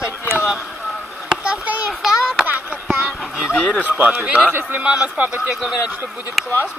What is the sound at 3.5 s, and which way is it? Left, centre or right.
Speech, centre.